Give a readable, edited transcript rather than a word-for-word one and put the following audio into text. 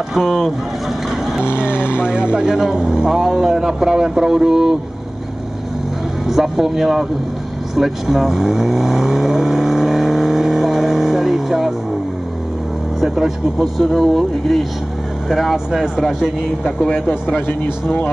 Mají nataženo, ale na pravém proudu zapomněla slečna. Tím pádem celý čas se trošku posunul, i když krásné sražení, takovéto sražení snů.